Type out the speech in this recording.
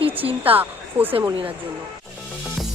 চিন্তা হোসে মলিনার জন্য।